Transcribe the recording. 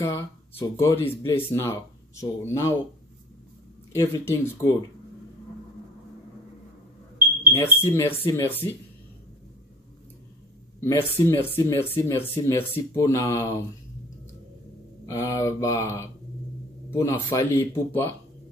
So God is blessed now. So now everything's good. Merci, merci, merci. Merci, merci, merci, merci, merci mpona Fally Ipupa.